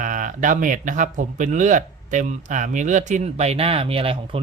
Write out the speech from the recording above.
Damage นะครับผมเป็นเลือดเต็มมีเลือดที่ใบหน้ามีอะไรของโท